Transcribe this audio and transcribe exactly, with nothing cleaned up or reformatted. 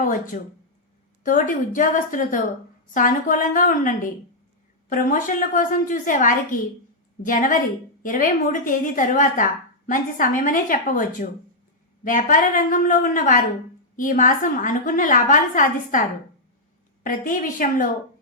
చెప్పవచ్చు. తోటి ఉద్యోగస్తులతో సానుకూలంగా ఉండండి. ప్రమోషన్ల కోసం చూసే వారికి జనవరి ఇరవై మూడు తేదీ తరువాత మంచి సమయమనే చెప్పవచ్చు. వ్యాపార రంగంలో ఉన్నవారు ఈ మాసం అనుకున్న లాభాలు సాధిస్తారు. ప్రతి విషయంలో.